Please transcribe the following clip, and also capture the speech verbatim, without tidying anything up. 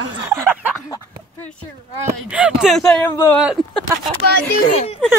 Pretty sure Riley Ten second blowout. But dude,